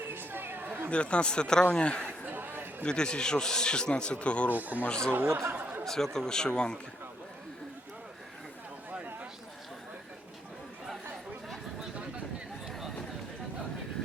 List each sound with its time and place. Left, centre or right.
0.1 s chatter: right
0.9 s a man's voice: left
2.3 s a sound: right
2.8 s a man's voice: left
4.5 s speech: right
5.1 s speech: right
5.8 s speech: centre